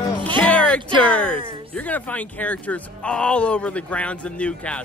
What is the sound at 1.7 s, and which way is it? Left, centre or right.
Speech, centre.